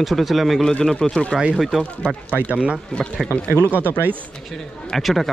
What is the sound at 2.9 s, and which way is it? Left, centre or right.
Speech, left.